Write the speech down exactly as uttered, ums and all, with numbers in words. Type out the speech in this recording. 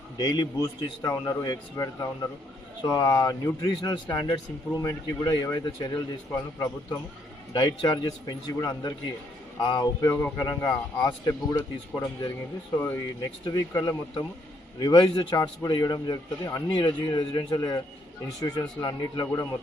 Daily Boost ఇస్తూ ఉన్నారు, eggs పెడతా ఉన్నారు. సో ఆ న్యూట్రిషనల్ స్టాండర్డ్స్ ఇంప్రూవ్మెంట్కి కూడా ఏవైతే చర్యలు తీసుకోవాలో ప్రభుత్వం డైట్ ఛార్జెస్ పెంచి కూడా అందరికీ ఆ ఉపయోగకరంగా ఆ స్టెప్ కూడా తీసుకోవడం జరిగింది. సో ఈ నెక్స్ట్ వీక్ కల్లా మొత్తం రివైజ్డ్ చార్ట్స్ కూడా ఇవ్వడం జరుగుతుంది. అన్ని రెసి రెసిడెన్షియల్ ఇన్స్టిట్యూషన్స్ అన్నిట్లో కూడా మొత్తం.